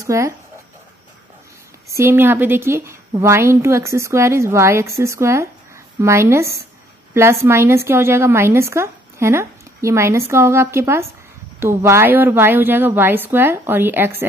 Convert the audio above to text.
Square. Same यहाँ पे देखिए y into x square is y x square minus plus minus क्या हो जाएगा, माइनस का, है ना, ये माइनस का होगा आपके पास, तो y और y हो जाएगा y square और ये x।